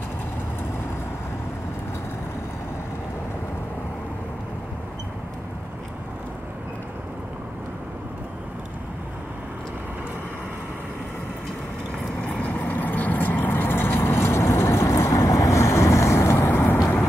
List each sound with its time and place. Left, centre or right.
12.3 s vehicle: left
16.4 s vehicle: left